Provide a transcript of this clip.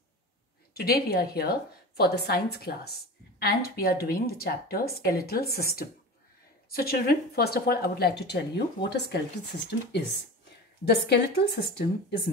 Today we are here for the science class and we are doing the chapter Skeletal System. So children, first of all, I would like to tell you what a skeletal system is. The skeletal system is